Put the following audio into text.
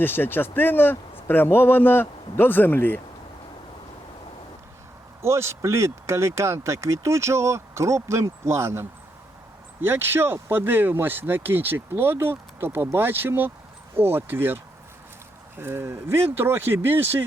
Частина спрямована до землі. Ось плід каліканта квітучого крупним планом. Якщо подивимось на кінчик плоду, то побачимо отвір. Він трохи більший.